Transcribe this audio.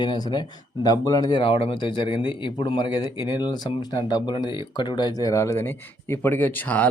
అయినా సరే డబ్బులు అనేది రావడం అయితే జరిగింది. ఇప్పుడు మనకైతే ఈ నెలలకు సంబంధించిన డబ్బులు అనేది ఒక్కటి కూడా అయితే రాలేదని ఇప్పటికే చాలా.